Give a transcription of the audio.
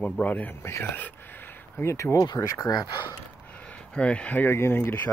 One brought in because I'm getting too old for this crap. All right, I gotta get in and get a shot.